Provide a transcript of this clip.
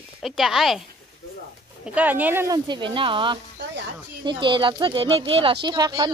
Ôi trời, cái nhớ nó lên thì phải nào như chị là cái này đi là sĩ khác.